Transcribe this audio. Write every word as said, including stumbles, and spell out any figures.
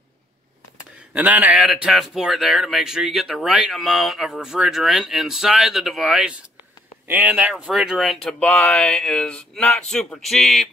And then add a test port there to make sure you get the right amount of refrigerant inside the device. And that refrigerant to buy is not super cheap.